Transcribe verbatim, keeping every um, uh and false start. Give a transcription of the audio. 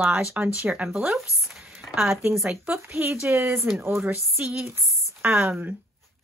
Collage onto your envelopes. Uh, things like book pages and old receipts. Um,